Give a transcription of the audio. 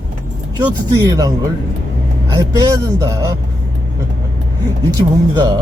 쇼트트랙이라는 걸 아예 빼야 된다. 이렇게 봅니다.